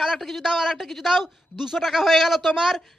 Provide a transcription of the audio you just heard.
আর একটা কিছু দাও, আর একটা কিছু দাও। 200 টাকা হয়ে গেল তোমার।